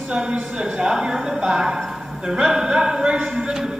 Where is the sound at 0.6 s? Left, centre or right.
Centre.